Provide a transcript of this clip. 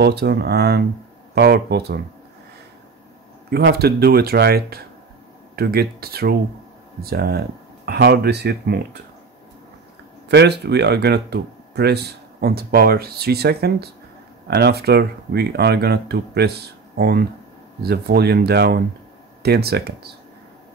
Button and power button. You have to do it right to get through the hard reset mode. First we are going to press on the power 3 seconds, and after we are going to press on the volume down 10 seconds.